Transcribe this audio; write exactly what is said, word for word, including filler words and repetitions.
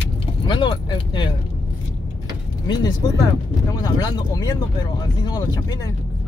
Bueno, este, mil disculpas, estamos hablando, comiendo, pero así somos los chapines.